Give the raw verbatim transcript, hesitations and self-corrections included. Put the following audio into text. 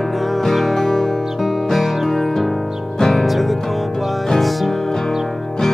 Now to the cold white snow.